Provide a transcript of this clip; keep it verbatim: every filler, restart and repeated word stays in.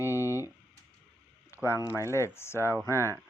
มี กวางหมายเลขสาวห้า